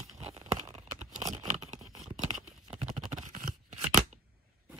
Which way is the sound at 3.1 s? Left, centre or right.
Right.